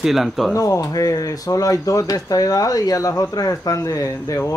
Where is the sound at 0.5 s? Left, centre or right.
Left.